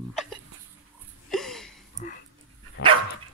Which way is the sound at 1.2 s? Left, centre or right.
Centre.